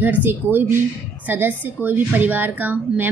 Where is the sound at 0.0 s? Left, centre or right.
Right.